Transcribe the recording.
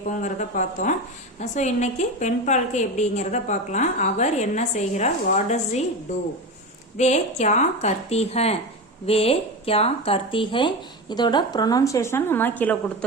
கேட்போங்கிறத பார்த்தோம். ஸோ இன்னைக்கு பெண்பாலுக்கு எப்படிங்கிறத பார்க்கலாம். அவர் என்ன செய்கிறார்? What does he do? वे क्या करती है? वे क्या करती है? இதோட ப்ரொனவுன்சியேஷன் நம்ம கீழே கொடுத்து.